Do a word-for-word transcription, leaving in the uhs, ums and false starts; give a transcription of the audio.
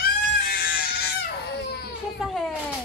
कैसा है?